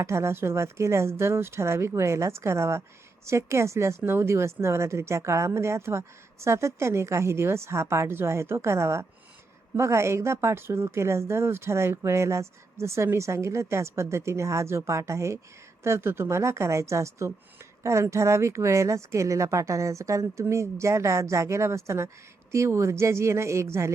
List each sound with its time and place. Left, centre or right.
0.0 s a woman's voice: right